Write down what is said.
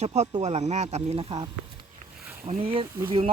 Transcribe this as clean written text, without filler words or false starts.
ฉพาะตัวหลังหน้าตามนี้นะครับ วันนี้รีวิว